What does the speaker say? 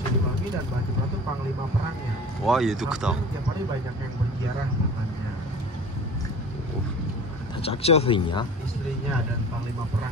Siliwangi dan Mbah Jepra itu panglima perangnya. 와, 얘도 크다. Hampir tiap hari banyak yang berziarah makannya. 다 짝지어서 있냐? Istrinya dan panglima perang.